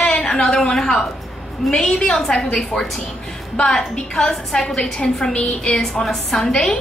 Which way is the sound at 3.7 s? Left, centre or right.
Centre.